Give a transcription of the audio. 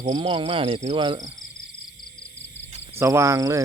ผมมองมานี่ถือว่า สว่างเลย